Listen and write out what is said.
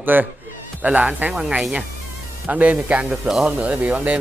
Ok, đây là ánh sáng ban ngày nha. Ban đêm thì càng rực rỡ hơn nữa, tại vì ban đêm.